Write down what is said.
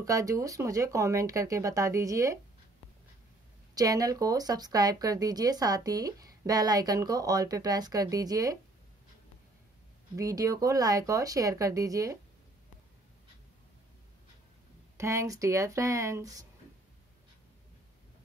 का जूस मुझे कमेंट करके बता दीजिए। चैनल को सब्सक्राइब कर दीजिए, साथ ही बेल आइकन को ऑल पे प्रेस कर दीजिए। वीडियो को लाइक और शेयर कर दीजिए। Thanks dear friends.